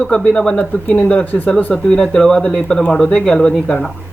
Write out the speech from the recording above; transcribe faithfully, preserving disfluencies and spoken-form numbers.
ಕಬ್ಬಿಣವನ್ನು ತುಕ್ಕಿನಿಂದ ರಕ್ಷಿಸಲು ಸತುವಿನ ತೆಳುವಾದ ಲೇಪನ ಮಾಡೋದೇ ಗ್ಯಾಲ್ವನೀಕರಣ.